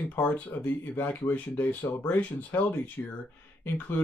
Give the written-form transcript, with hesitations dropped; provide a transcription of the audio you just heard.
Parts of the Evacuation Day celebrations held each year include